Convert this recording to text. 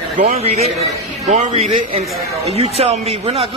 Go and read it. Go and read it, and you tell me we're not.